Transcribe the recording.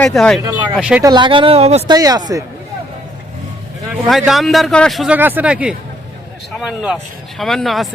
লাগাইতে হয়, আর সেটা লাগানোর অবস্থায় আছে। ভাই, দাম দর করার সুযোগ আছে নাকি? সামান্য আছে। সামান্য আছে।